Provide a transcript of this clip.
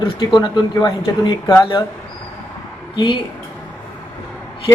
दृष्टिकोनातून किंवा ह्यांच्यातून एक कळालं की. हे.